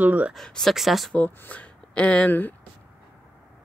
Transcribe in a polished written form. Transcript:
successful. And.